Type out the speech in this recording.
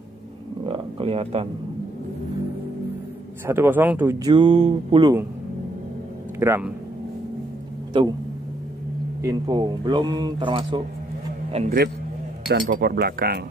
Nggak kelihatan. 1070 gram. Tuh info, belum termasuk hand grip dan popor belakang.